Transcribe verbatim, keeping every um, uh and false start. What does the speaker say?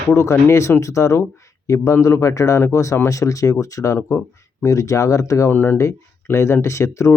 ఎప్పుడు కన్నేసి ఉంచుతారు. ఇబ్బందులు పెట్టడానికో సమస్యలు చేకూర్చడానికో మీరు జాగ్రత్తగా ఉండండి. లేదంటే శత్రువు.